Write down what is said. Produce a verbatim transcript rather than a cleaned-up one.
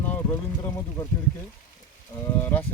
नाव रवींद्र मधुकर तिडके, अ, राशी.